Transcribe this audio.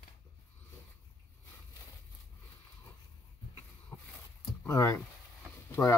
All right. So I